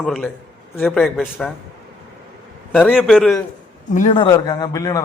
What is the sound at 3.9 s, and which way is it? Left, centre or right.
Speech, left.